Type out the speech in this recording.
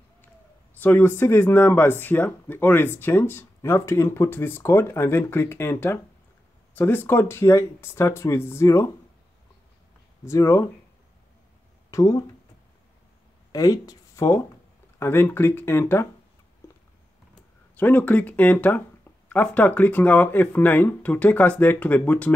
So you see these numbers here, they always change. You have to input this code and then click enter. So this code here, it starts with 0, 0, 2, 8, 4, and then click enter. So when you click enter, after clicking our F9 to take us direct to the boot menu.